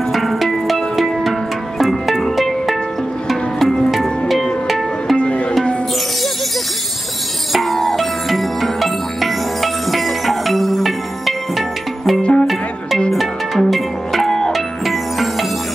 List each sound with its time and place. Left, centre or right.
0.1 s music: centre
5.1 s music: left
7.5 s music: centre
12.2 s music: left
13.1 s music: centre